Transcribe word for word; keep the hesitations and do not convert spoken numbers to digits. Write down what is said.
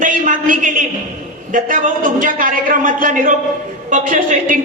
ही मागणी केली, दत्ताभाऊ, तुमच्या कार्यक्रमातला निरोप पक्षश्रेष्ठी.